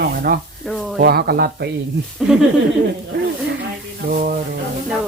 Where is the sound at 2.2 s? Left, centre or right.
Centre.